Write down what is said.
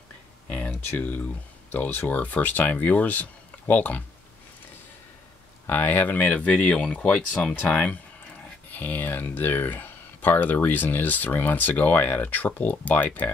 And to those who are first-time viewers, welcome. I haven't made a video in quite some time, and part of the reason is 3 months ago I had a triple bypass.